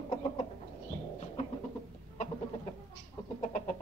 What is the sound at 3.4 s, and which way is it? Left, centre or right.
Chicken, left.